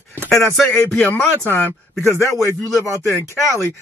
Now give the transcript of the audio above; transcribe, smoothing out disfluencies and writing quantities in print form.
And I say 8 p.m. my time because that way if you live out there in Cali,